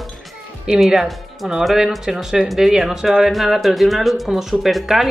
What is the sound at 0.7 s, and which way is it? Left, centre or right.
Speech, centre.